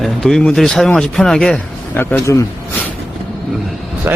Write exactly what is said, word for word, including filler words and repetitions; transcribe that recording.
예, 노인분들이 사용하시 편하게 약간 좀 음,